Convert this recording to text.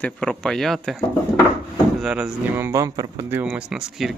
Пропаяти. Зараз знімемо бампер, подивимось, наскільки.